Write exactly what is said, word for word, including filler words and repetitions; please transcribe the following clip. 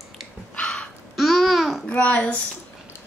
Mmm, guys.